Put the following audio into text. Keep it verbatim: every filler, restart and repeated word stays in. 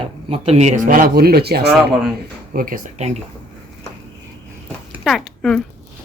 మొత్తం మీరే సోలాపూర్ నుండి వచ్చి. సోలాపురం నుంచి. Okay sir, thank you. Start.